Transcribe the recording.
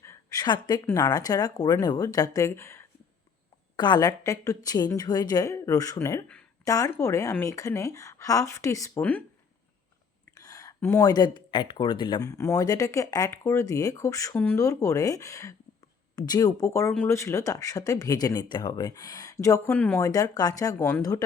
সাতেক নাড়াচাড়া করে নেব, যাতে কালারটা একটু চেঞ্জ হয়ে যায় রসুনের। তারপরে আমি এখানে হাফ টিস্পুন ময়দা অ্যাড করে দিলাম। ময়দাটাকে অ্যাড করে দিয়ে খুব সুন্দর করে যে উপকরণগুলো ছিল তার সাথে ভেজে নিতে হবে। যখন ময়দার কাঁচা গন্ধটা